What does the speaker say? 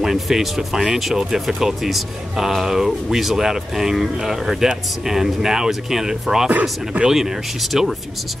When faced with financial difficulties, weaseled out of paying her debts, and now as a candidate for office and a billionaire, she still refuses.